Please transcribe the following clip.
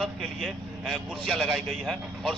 के लिए कुर्सियां लगाई गई है और।